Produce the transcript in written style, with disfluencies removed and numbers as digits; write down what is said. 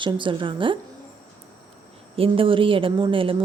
சொல்கிறாங்க. எந்த ஒரு இடமோ நிலமோ.